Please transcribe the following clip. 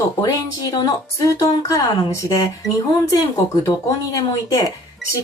オレンジ色のツートンカラーの虫で、日本全国どこにでもいて、漆